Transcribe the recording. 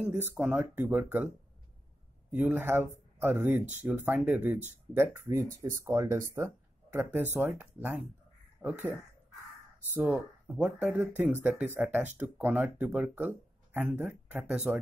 This conoid tubercle, you'll have a ridge, you'll find a ridge. That ridge is called as the trapezoid line. Okay, so what are the things that is attached to conoid tubercle and the trapezoid